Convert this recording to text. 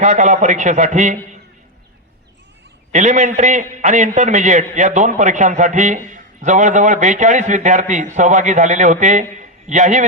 कला परीक्षेसाठी एलिमेंटरी आणि इंटरमिजिएट या दोन परीक्षांसाठी जवळजवळ 42 विद्यार्थी सहभागी झालेले होते. याही.